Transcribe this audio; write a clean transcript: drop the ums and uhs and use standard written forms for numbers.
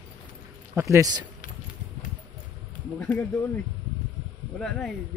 At least. Mukhang doon eh. Wala na eh.